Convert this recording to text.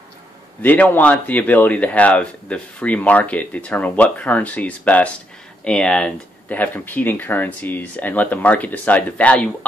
They don't want the ability to have the free market determine what currency is best and to have competing currencies and let the market decide the value